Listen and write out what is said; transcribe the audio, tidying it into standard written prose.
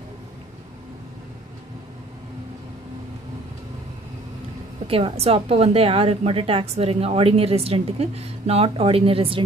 ஓகேவா? ஸோ அப்போ வந்து யாருக்கு மட்டும் டேக்ஸ் வருங்க? Ordinary ரெசிடென்ட்டுக்கு, not ordinary resident.